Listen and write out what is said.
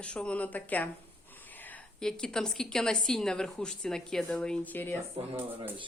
Що воно таке? Які там скільки насінь на верхушці накидало, інтересно. Погнали раніше.